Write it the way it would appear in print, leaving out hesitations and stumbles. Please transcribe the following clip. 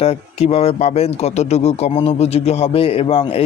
কীভাবে পাবেন, কতটুকু কমন উপযোগী হবে এবং এই।